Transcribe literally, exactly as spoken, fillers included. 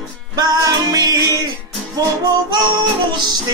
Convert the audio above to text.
by me. Whoa, whoa, whoa,